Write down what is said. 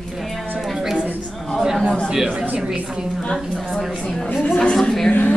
Which makes sense. Yeah. You can't base kids on scales. That's not fair.